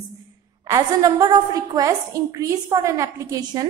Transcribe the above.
As the number of requests increase for an application,